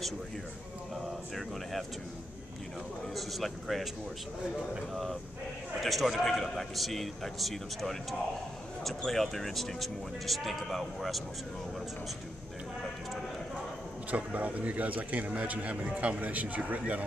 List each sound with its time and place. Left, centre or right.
1.3 s a man's voice: centre
3.2 s a man's voice: centre
5.8 s a man's voice: centre
14.1 s speech: right